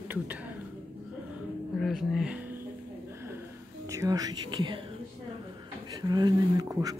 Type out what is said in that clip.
Тут разные чашечки с разными кошками.